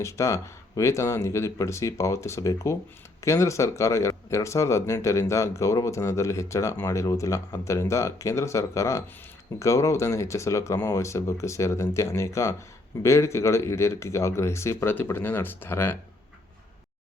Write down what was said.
ಕನಿಷ್ಠ ವೇತನ ನಿಗದಿಪಡಿಸಿ ಪಾವತಿಸಬೇಕು. ಕೇಂದ್ರ ಸರ್ಕಾರ 2018ರಿಂದ ಗೌರವಧನದಲ್ಲಿ ಹೆಚ್ಚಳ ಮಾಡಿರುವುದಿಲ್ಲ. ಆದ್ದರಿಂದ ಕೇಂದ್ರ ಸರ್ಕಾರ ಗೌರವಧನ ಹೆಚ್ಚಿಸಲು ಕ್ರಮ ವಹಿಸಬೇಕು ಸೇರಿದಂತೆ ಅನೇಕ ಬೇಡಿಕೆಗಳ ಈಡೇರಿಕೆಗೆ ಆಗ್ರಹಿಸಿ ಪ್ರತಿಭಟನೆ ನಡೆಸಿದ್ದಾರೆ.